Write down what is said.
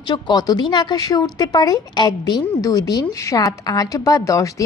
কতদিন আকাশে উঠতে পারে? একদিন, 2 দিন, 7, 8 বা 10 দিন?